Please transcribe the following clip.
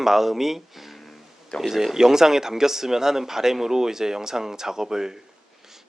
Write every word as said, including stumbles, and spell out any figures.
마음이 음, 이제 영상에 담겼으면 하는 바람으로 이제 영상 작업을.